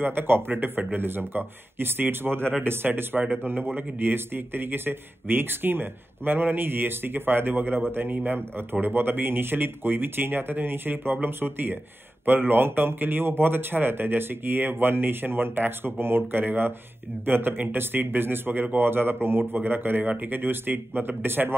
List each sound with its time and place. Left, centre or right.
0.0 s speech: right
20.3 s speech: right